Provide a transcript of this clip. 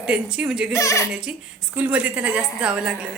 सुट्ट्यांची, म्हणजे घरी राहण्याची. स्कूलमध्ये त्याला जास्त जावं लागलं नाही.